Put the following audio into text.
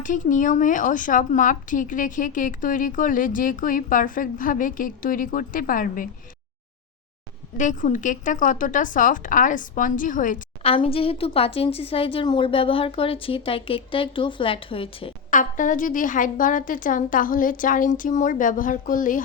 ঠিক নিয়মে ও সব মাপ ঠিক রেখে কেক তৈরি করলে যে কেউই পারফেক্টভাবে কেক তৈরি করতে পারবে। দেখুন কেকটা কতটা সফট আর স্পঞ্জি হয়েছে। আমি যেহেতু 5 ইঞ্চি সাইজের মোল্ড ব্যবহার করেছি, তাই কেকটা একটু ফ্ল্যাট হয়েছে। আপনারা যদি হাইট বাড়াতে চান তাহলে 4 ইঞ্চি মোল্ড ব্যবহার করলেই।